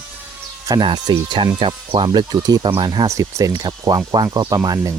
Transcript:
ขนาด 4 ชั้นครับ ความลึกอยู่ที่ประมาณ 50 เซนครับ ความกว้างก็ประมาณ 1